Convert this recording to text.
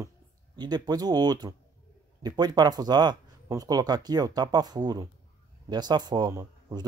e depois o outro. Depois de parafusar, vamos colocar aqui, ó, o tapa-furo, dessa forma. Os